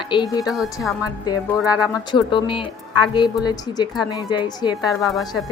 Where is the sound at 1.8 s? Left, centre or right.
Centre.